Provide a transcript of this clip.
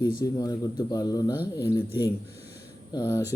কিছুই মনে করতে পারলো না, এনিথিং।